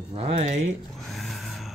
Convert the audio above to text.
Right. Wow.